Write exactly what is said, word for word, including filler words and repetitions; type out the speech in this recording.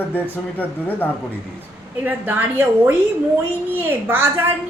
দেড়শো মিটার দূরে দাঁড় করিয়ে দিয়েছে। এবার দাঁড়িয়ে ওই মই নিয়ে বাজার।